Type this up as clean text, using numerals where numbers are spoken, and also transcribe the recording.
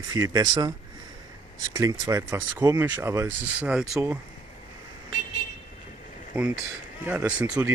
Viel besser. Es klingt zwar etwas komisch, aber es ist halt so. Und ja, das sind so die